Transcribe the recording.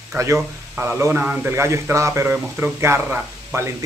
Cayó a la lona ante el Gallo Estrada, pero demostró garra, valentía.